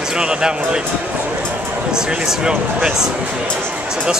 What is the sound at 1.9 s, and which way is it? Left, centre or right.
Speech, centre.